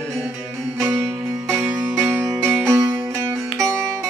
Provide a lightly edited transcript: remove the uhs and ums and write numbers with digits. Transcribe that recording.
(no speech)